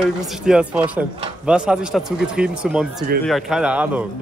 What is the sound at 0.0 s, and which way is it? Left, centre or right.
A man's voice, centre.